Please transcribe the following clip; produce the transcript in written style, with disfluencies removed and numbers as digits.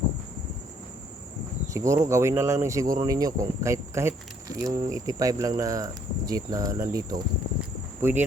Siguro gawin na lang ng siguro ninyo kung kahit yung 85 lang na jet na nandito, pwede.